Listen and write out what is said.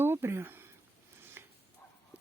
Добре.